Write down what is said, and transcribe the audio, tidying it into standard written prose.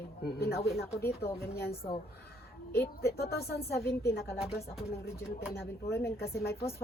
Pinauwi na ako dito, ganyan. So, 2017, nakalabas ako ng Region 10 Haven for Women kasi my first